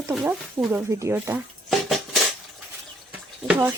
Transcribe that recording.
তোমরা পুরো ভিডিওটা। ঘর।